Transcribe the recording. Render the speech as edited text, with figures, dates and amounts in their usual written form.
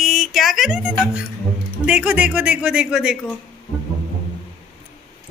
क्या कर रही थी तुम? देखो देखो देखो देखो देखो।